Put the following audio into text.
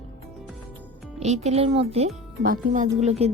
এই তেলের মধ্যে বাকি মাছগুলোকে।